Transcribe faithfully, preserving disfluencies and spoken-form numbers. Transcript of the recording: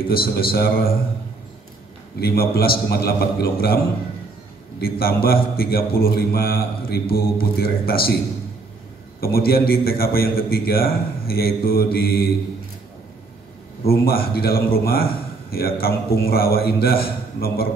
Itu sebesar lima belas koma delapan kilogram ditambah tiga puluh lima ribu butir ekstasi. Kemudian di T K P yang ketiga, yaitu di rumah, di dalam rumah, ya, Kampung Rawa Indah nomor